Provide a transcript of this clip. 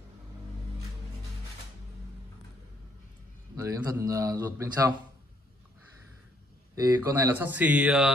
Rồi đến phần ruột bên trong. Thì con này là sắt xi.